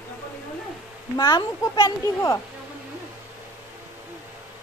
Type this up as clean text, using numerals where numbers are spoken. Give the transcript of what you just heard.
मामुको panty हो।